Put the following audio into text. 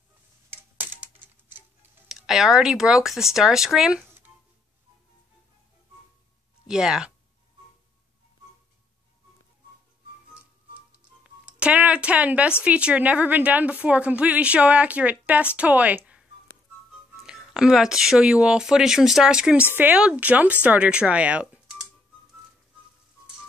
I already broke the Starscream? Yeah. 10 out of 10, best feature, never been done before, completely show accurate, best toy. I'm about to show you all footage from Starscream's failed jump starter tryout.